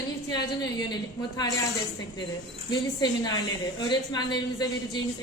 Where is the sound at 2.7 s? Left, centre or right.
Centre.